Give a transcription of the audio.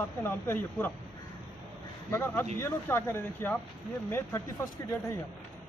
के नाम पे ही है पूरा। मगर अब ये लोग क्या करें, देखिए आप, ये मई 31 की डेट है ये।